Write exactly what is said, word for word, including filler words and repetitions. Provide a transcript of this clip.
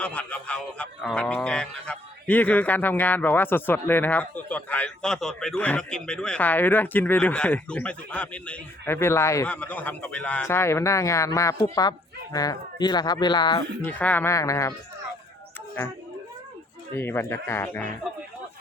ข้าวผัดกะเพราครับ อ๋อ ผัดพริกแกงนะครับ นี่คือการทำงานแบบว่าสดๆเลยนะครับ สดๆถ่ายทอดสดไปด้วยแล้วกินไปด้วย ถ่ายไปด้วยกินไปด้วย อาจจะดูไม่สุภาพนิดนึง ไม่เป็นไร แต่ว่ามันต้องทำกับเวลา ใช่มันหน้างานมาปุ๊บปั๊บนะนี่แหละครับ เวลามีค่ามากนะครับนะนี่บรรยากาศนะ